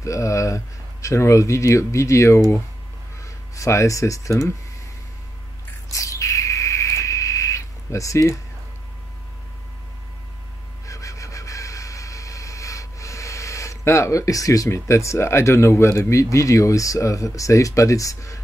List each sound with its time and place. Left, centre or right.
0.0 s speech: left
5.9 s bird: left
10.9 s vehicle: left